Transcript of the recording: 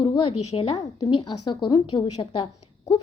पूर्व दिशेला तुम्ही असं करून ठेवू शकता. खूप.